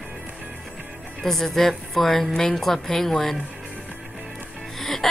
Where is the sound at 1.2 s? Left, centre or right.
Centre.